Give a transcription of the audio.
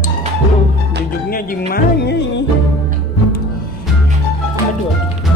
Aduh, duduknya di mana ini? Aduh.